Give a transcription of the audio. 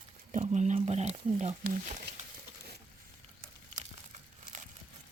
ดอกนั้นนะบ่ได้พุ่นดอกนี้